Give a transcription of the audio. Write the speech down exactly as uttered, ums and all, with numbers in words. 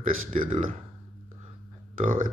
Paste ଦେଇଦେଲା। ତ।